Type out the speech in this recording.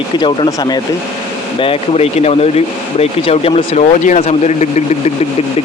ചവിട്ടുന്ന സമയത്ത് ബാക്ക് ബ്രേക്കിന്റെ വന്ന് ഒരു ബ്രേക്ക് ചവിട്ടി നമ്മൾ സ്ലോ ചെയ്യണ സമയത്ത് ഒരു dig dig dig dig dig dig dig.